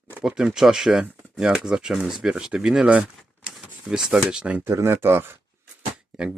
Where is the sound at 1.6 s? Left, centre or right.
Right.